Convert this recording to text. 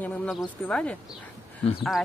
Мы много успевали, а